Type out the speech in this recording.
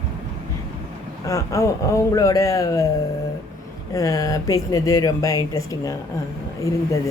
அவங்களோட பேசினது ரொம்ப இன்ட்ரெஸ்டிங்காக இருந்தது.